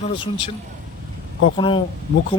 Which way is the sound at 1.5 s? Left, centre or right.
Centre.